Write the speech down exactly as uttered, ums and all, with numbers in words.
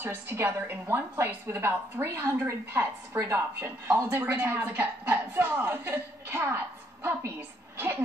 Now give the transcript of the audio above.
Together in one place with about three hundred pets for adoption. All different types of cat pets. Dogs, cats, puppies, kittens.